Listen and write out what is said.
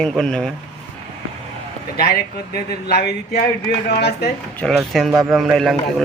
করে নেবে। ডাইরেক্ট করে দিয়ে লাগিয়ে দিতে হবে দুটো রাস্তায়। চলো সেমভাবে আমরা এই লাংটিগুলো।